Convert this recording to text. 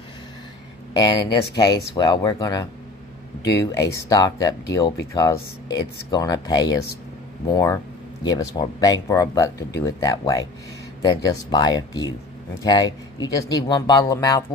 And in this case, well, we're going to do a stock up deal because it's going to pay us more, give us more bang for our buck to do it that way than just buy a few. Okay? You just need one bottle of mouthwash.